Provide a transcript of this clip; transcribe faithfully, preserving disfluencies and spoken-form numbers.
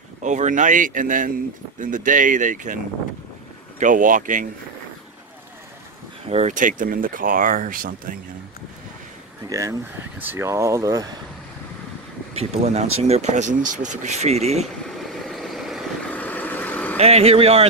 Overnight, and then in the day they can go walking or take them in the car or something. You know. Again, you can see all the people announcing their presence with the graffiti. And here we are.